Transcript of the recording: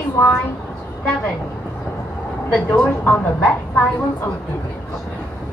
Y7. The doors on the left side will open.